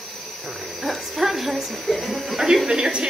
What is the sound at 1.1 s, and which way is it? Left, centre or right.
A woman's voice, centre.